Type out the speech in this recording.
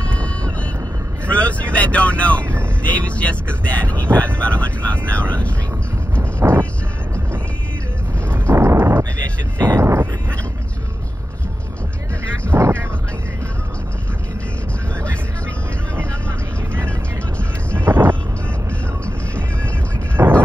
For those of you that don't know, Dave is Jessica's dad, and he drives about 100 miles an hour on the street. Maybe I shouldn't say that. He doesn't actually drive 100. You're coming up on me. You're gonna have to get it.